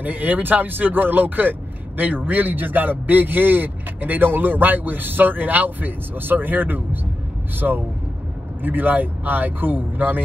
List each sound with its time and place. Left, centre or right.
0.0 s speech: right